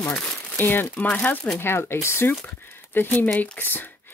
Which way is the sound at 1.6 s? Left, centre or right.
Left.